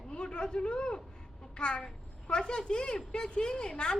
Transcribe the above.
3 రోజులు కోసేసి ఇప్పేసి నాన.